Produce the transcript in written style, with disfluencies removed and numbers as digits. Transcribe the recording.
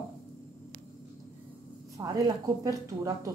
Fare la copertura totale.